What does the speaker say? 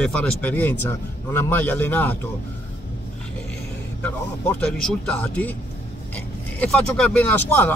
Fare esperienza, non ha mai allenato, però porta i risultati e fa giocare bene la squadra.